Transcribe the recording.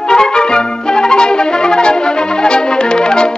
(no speech)